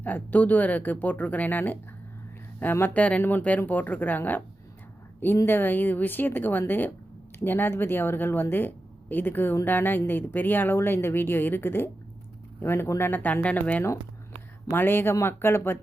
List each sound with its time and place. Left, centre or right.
0.0 s speech: left
2.9 s speech: centre
5.5 s speech: left